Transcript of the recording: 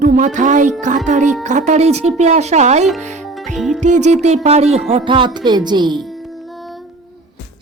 মাথায় কাতারে কাতারে ঝেঁপে আসায় ফেটে যেতে পারে হঠাৎ যে।